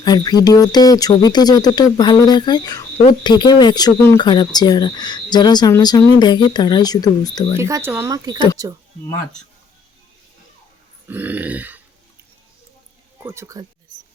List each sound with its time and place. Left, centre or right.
0.0 s speech: centre
7.5 s speech: centre
11.1 s speech: centre
13.2 s speech: centre